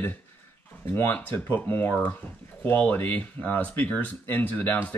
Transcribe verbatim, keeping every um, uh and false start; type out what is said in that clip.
Want to put more quality uh, speakers into the downstairs.